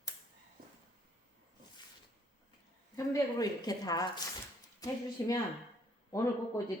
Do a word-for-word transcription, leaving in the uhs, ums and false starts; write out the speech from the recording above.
편백으로 이렇게 다 해주시면 오늘 꽃꽂이.